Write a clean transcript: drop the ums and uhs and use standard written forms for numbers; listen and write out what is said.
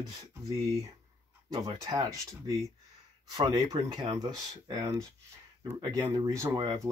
I've attached the front apron canvas, and again, the reason why I've